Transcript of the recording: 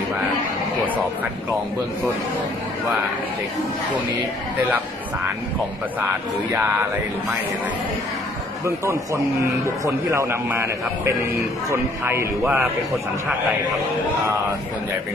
มาตรวจสอบคัดกรองเบื้องต้น ว่าเด็กพวกนี้ได้รับสารกล่อมประสาทหรือยาอะไรหรือไม่ยังไง เบื้องต้นคนบุคคลที่เรานำมานะครับ เป็นคนไทยหรือว่าเป็นคนสัญชาติใดครับ ส่วนใหญ่เป็น